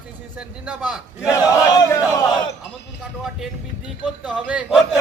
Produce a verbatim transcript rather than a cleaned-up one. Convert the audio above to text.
Association জিন্দাবাদ। Amodpur Katwa train বৃদ্ধি করতে হবে।